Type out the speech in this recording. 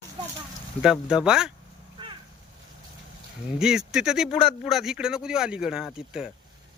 धबधबा दिस तिथं, ती बुडात बुडात इकडे नको देऊ अलीकडं. हा, तिथं.